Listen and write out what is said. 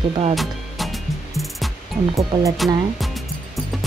के बाद उनको पलटना है।